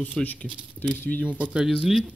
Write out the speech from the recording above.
Кусочки. То есть, видимо, пока везли.